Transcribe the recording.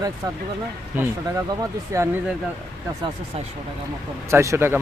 চার দোকানে 500 টাকা জমা দিচ্ছি, আর নিজের কাছে আছে 400 টাকা মতন। 400 টাকা।